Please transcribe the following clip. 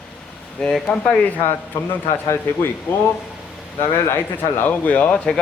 네, 깜빡이 다 점등 다 잘 되고 있고, 그 다음에 라이트 잘 나오고요. 제가.